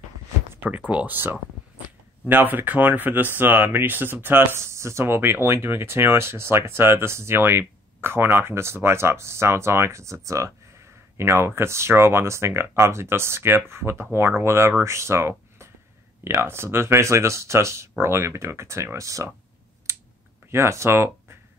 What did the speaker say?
It's pretty cool. So now for the cone for this mini system test, system will be only doing continuous, because like I said, this is the only cone option this device sounds on, because it's a, you know, because strobe on this thing obviously does skip with the horn or whatever. So yeah, so this basically this test we're only gonna be doing continuous. So yeah, so.